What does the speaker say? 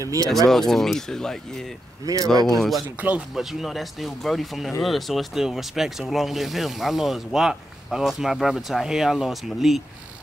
That's close to me, so like, yeah. Me and Reckless wasn't close, but you know that's still Brody from the hood, so it's still respect. So long live him. I lost Wop, I lost my brother Tahir, I lost Malik.